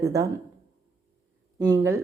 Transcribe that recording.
தான் நீங்கள்.